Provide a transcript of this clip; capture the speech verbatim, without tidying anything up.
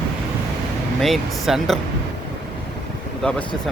Main centre, Budapest.